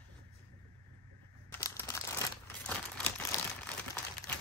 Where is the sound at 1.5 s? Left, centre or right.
Centre.